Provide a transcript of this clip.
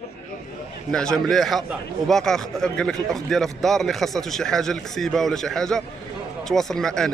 نعجة مليحة وباقا قال لك الأخت ديالها في الدار، اللي خاصته شي حاجة الكسيبه ولا شي حاجة تواصل مع.